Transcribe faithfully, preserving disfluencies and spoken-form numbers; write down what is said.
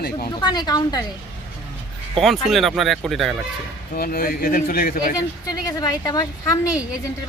দোকানে কাউন্টারে। কখন শুনলেন আপনার এক কোটি টাকা লাগছে? এজেন্ট চলে গেছে। এজেন্ট চলে গেছে বাড়িতে, আমার সামনেই এজেন্টের।